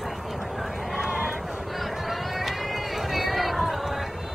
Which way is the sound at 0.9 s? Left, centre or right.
Centre.